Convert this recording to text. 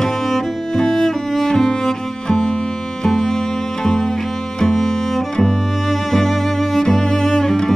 (no speech)